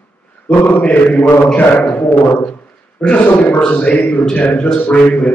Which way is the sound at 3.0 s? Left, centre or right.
Left.